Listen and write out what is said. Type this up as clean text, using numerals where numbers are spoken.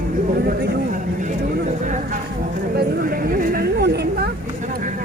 ไปดู ไปนู่นไปนู่นไปนู่นเห็นปะ